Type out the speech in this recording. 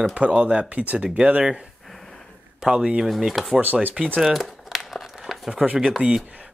Gonna put all that pizza together. Probably even make a 4-slice pizza. Of course, we get the